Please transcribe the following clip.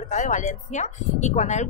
De Valencia, i quan